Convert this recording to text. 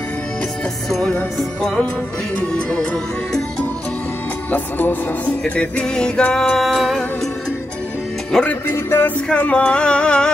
Estás solas contigo, las cosas que te diga, no repitas jamás.